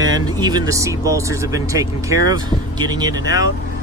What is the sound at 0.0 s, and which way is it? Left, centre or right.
Speech, centre.